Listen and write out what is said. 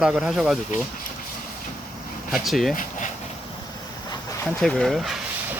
허락을 하셔가지고 같이 산책을.